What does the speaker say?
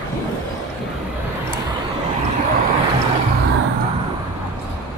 (no speech)